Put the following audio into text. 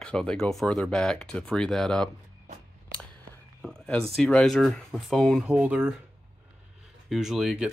So they go further back to free that up. As a seat riser, my phone holder, usually get